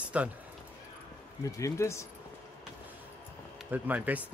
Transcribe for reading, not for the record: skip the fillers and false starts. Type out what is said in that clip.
Gestern. Mit wem das? Mit meinem besten